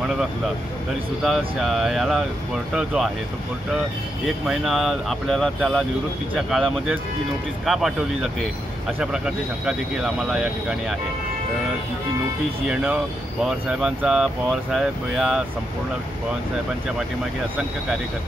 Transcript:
म्हणत असलं तरीसुद्धा याला कोर्ट जो आहे तो कोर्ट एक महिना आपल्याला त्याला निवृत्तीच्या काळामध्येच ती नोटीस का पाठवली जाते अशा प्रकारची शंका देखील आम्हाला या ठिकाणी आहे. तर ती नोटीस येणं पवारसाहेब या संपूर्ण पवारसाहेबांच्या पाठीमागे असंख्य कार्यकर्ते.